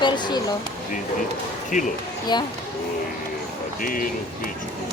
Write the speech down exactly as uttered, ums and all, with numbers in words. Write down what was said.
Per kilo. Di, di, kilo. Yeah. Oj, pa di u pičku.